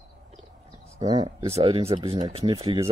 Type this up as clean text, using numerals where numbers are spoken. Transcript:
So, ist allerdings ein bisschen eine knifflige Sache.